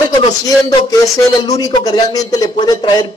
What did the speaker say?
Reconociendo que es Él el único que realmente le puede traer.